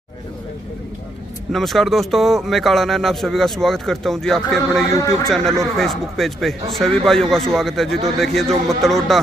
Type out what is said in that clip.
नमस्कार दोस्तों, मैं काला नैन आप सभी का स्वागत करता हूं जी आपके अपने YouTube channel और Facebook page पे सभी भाइयों का स्वागत है जी। तो देखिए जो मतलोडा।